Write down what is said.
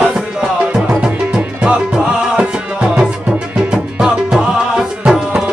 دا غازی، عباس دا سوہنے، عباس دا۔